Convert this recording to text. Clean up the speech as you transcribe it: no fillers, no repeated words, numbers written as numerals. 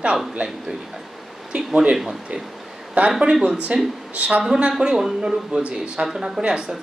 Outline তৈরি হয় ঠিক মনের মধ্যে। তারপরে বলছেন সাধনা করে অন্যরূপ বোঝে, সাধনা করে আস্তে আস্তে।